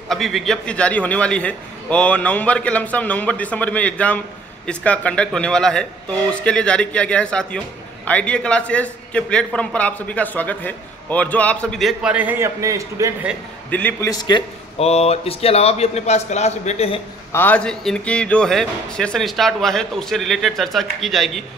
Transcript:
अभी विज्ञप्ति जारी होने वाली है और नवंबर के लमसम नवंबर दिसंबर में एग्जाम इसका कंडक्ट होने वाला है, तो उसके लिए जारी किया गया है। साथियों, आईडीए क्लासेस के प्लेटफॉर्म पर आप सभी का स्वागत है। और जो आप सभी देख पा रहे हैं ये अपने स्टूडेंट है दिल्ली पुलिस के, और इसके अलावा भी अपने पास क्लास में बैठे हैं। आज इनकी जो है सेशन स्टार्ट हुआ है तो उससे रिलेटेड चर्चा की जाएगी।